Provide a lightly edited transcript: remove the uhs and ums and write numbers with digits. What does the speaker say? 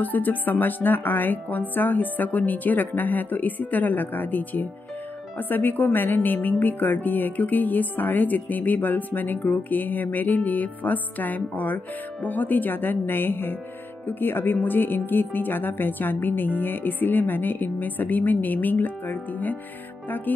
दोस्तों जब समझ ना आए कौन सा हिस्सा को नीचे रखना है तो इसी तरह लगा दीजिए। और सभी को मैंने नेमिंग भी कर दी है, क्योंकि ये सारे जितने भी बल्ब्स मैंने ग्रो किए हैं मेरे लिए फर्स्ट टाइम और बहुत ही ज़्यादा नए हैं, क्योंकि अभी मुझे इनकी इतनी ज़्यादा पहचान भी नहीं है, इसीलिए मैंने इनमें सभी में नेमिंग कर दी है ताकि।